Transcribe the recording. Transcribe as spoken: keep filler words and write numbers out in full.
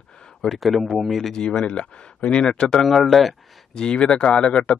ഒരിക്കലും ഭൂമിയിൽ ജീവനില്ല. ഇനി നക്ഷത്രങ്ങളുടെ ജീവിത കാലഘട്ട.